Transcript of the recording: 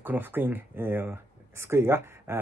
この福音、救いが。